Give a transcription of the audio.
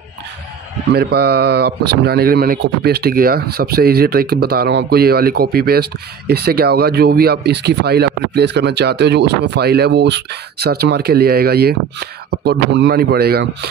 मेरे पास आपको समझाने के लिए मैंने कॉपी पेस्ट ही किया, सबसे इजी ट्रिक बता रहा हूँ आपको ये वाली कॉपी पेस्ट। इससे क्या होगा, जो भी आप इसकी फ़ाइल आप रिप्लेस करना चाहते हो, जो उसमें फ़ाइल है वो उस सर्च मार के ले आएगा, ये आपको ढूंढना नहीं पड़ेगा।